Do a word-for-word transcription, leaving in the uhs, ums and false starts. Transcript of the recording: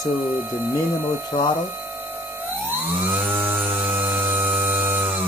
To the minimal throttle.